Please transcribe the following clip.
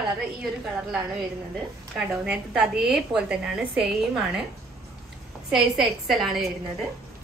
Colour ഈ ഒരു കളറിലാണ് വരുന്നത്. കണ്ടോ, നേരത്തെ അതേപോലെ തന്നെയാണ്, സെയിം ആണ്. സൈസ് XL ആണ് വരുന്നത്.